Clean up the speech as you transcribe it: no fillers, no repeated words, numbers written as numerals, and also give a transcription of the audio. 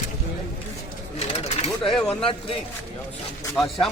103. Shyam.